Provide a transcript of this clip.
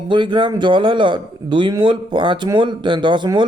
90 গ্রাম জল হলো 2 মোল, 5 মোল, 10 মোল।